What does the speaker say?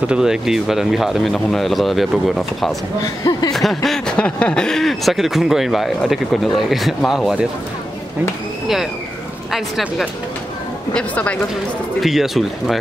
Så det ved jeg ikke lige, hvordan vi har det med, når hun er allerede ved at bukke under for presset. Så kan det kun gå en vej, og det kan gå nedad meget hurtigt. Ikke? Jo, jo. Ej, det skal nok blive godt. Jeg forstår bare ikke, hvorfor vi skal stille. Pia er sulten, og jeg